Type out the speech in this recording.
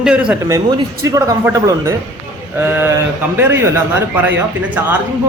ഒരു സെറ്റ് മെമുവിന് ഇച്ചിരി കൂടെ കംഫർട്ടബിൾ ഉണ്ട്, കമ്പയർ ചെയ്യുമല്ല, എന്നാലും പറയുക. പിന്നെ ചാർജിങ്.